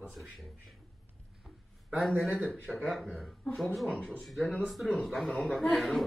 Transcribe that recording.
Nasıl bir şeymiş. Ben denedim. Şaka yapmıyorum. Çok zormuş. O sütyenle nasıl duruyorsunuz lan? Ben 10 dakika dayanamadım.